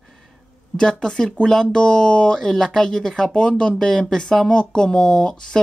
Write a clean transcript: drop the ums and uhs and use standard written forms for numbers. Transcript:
Ya está circulando en las calles de Japón, donde empezamos como